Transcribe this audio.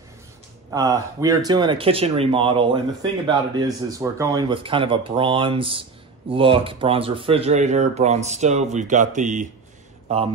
We are doing a kitchen remodel, and the thing about it is we're going with kind of a bronze look, bronze refrigerator, bronze stove. We've got the